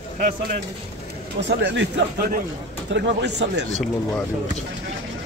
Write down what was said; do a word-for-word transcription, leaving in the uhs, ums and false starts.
ها صلي على النبي. وصلي عليه، ترك ترك ما بغيت تصلي عليه. صلى الله عليه وسلم.